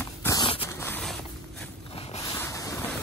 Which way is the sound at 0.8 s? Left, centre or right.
Centre.